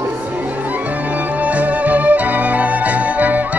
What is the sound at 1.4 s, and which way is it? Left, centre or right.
Music, centre.